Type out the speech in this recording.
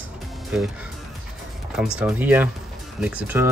Okay, comes down here, makes a turn.